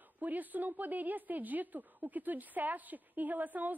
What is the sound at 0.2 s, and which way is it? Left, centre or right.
A woman's voice, right.